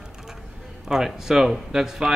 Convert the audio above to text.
All right, so that's 5.